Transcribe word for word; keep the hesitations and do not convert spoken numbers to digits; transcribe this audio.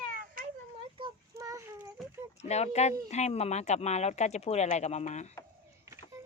ให้มามากลับมาหาทุกที แล้วก็ให้มามากลับมาแล้วก็จะพูดอะไรกับมามา